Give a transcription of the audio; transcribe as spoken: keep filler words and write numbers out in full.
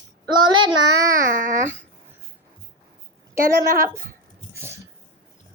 รอเล่นนะ จะเล่นไหมครับ